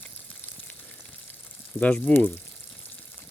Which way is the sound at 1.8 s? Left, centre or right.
Left.